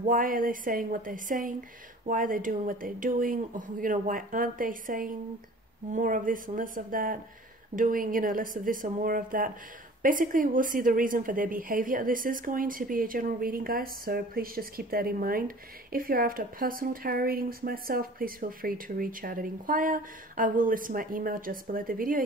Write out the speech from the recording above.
Why are they saying what they're saying? Why are they doing what they're doing? Or, you know, why aren't they saying more of this and less of that? Doing, you know, less of this or more of that? Basically, we'll see the reason for their behavior. This is going to be a general reading, guys, so please just keep that in mind. If you're after personal tarot readings myself, please feel free to reach out and inquire. I will list my email just below the video.